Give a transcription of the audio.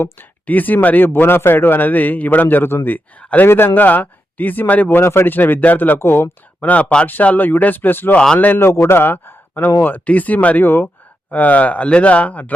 TC మరియు bonafide అనేది ఇవ్వడం జరుగుతుంది. అదేవిధంగా టీసీ మరియు బోనాఫైడ్ ఇచ్చిన విద్యార్థులకు మన పాఠశాలలో యూడైస్ ప్లస్లో ఆన్లైన్లో కూడా మనము టీసీ మరియు లేదా.